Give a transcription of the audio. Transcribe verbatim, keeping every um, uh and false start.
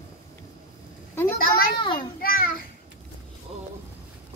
Ano ba? Kendra. Oo.